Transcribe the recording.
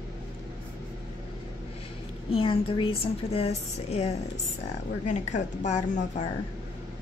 And the reason for this is we're going to coat the bottom of our